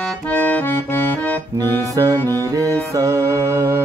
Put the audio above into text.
नी सा नी रे सा।